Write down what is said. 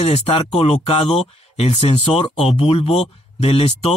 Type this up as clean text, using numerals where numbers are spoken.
De estar colocado el sensor o bulbo del stop.